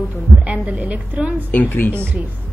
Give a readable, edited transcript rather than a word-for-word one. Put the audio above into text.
And the electrons increase. Increase.